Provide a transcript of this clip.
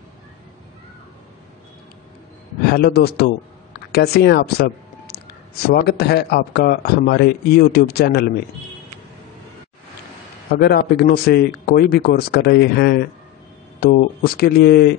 Hello दोस्तों, कैसे हैं आप सब। स्वागत है आपका हमारे यूट्यूब चैनल में। अगर आप इग्नू से कोई भी कोर्स कर रहे हैं तो उसके लिए।